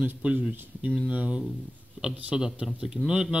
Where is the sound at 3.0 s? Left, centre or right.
Centre.